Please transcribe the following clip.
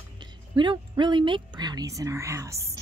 We don't really make brownies in our house.